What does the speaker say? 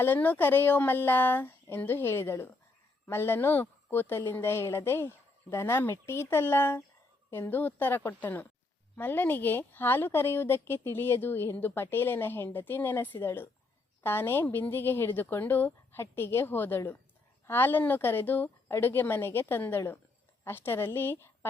ಹಾಲನ್ನು ಕರೆಯೋ ಮಲ್ಲ ಎಂದು ಹೇಳಿದಳು. ಮಲ್ಲನು ಕೂತಲ್ಲಿಂದ ಏಳದೆ, ದನ ಮೆಟ್ಟೀತಲ್ಲ ಎಂದು ಉತ್ತರ ಕೊಟ್ಟನು. ಮಲ್ಲನಿಗೆ ಹಾಲು ಕರೆಯುವುದಕ್ಕೆ ತಿಳಿಯದು ಎಂದು ಪಟೇಲನ ಹೆಂಡತಿ ನೆನಸಿದಳು. ತಾನೇ ಬಿಂದಿಗೆ ಹಿಡಿದುಕೊಂಡು ಹಟ್ಟಿಗೆ ಹೋದಳು. ಹಾಲನ್ನು ಕರೆದು ಅಡುಗೆ ಮನೆಗೆ ತಂದಳು. ಅಷ್ಟರಲ್ಲಿ.